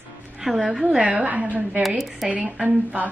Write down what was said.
Hello, hello. I have a very exciting unboxing.